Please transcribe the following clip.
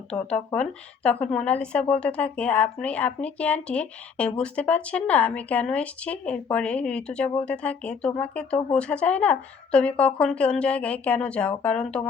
তো তখন তখন মোনালিসা বলতে থাকে, আপনি আপনি কি আন্টি বুঝতে পারছেন না আমি কেন এসেছি? এরপরে ঋতুজা বলতে থাকে, তোমাকে তো বোঝা যায় না তুমি কখন কোন জায়গায় কেন যাও, কারণ তোমার।